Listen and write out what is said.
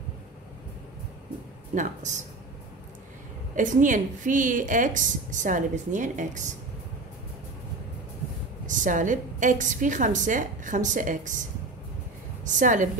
ناقص 2 في x سالب 2 x، سالب x في 5 5 x، سالب.